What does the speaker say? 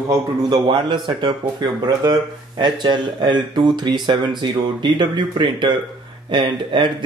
How to do the wireless setup of your Brother HL-L2370DW printer and add